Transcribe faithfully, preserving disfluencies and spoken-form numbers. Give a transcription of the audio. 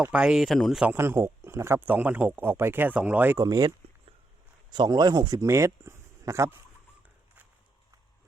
ออกไปถนน สองพันหกร้อย นะครับ สองพันหกร้อย ออกไปแค่ สองร้อย กว่าเมตร สองร้อยหกสิบ เมตรนะครับ